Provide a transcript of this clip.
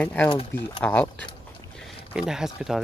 And I will be out in the hospital.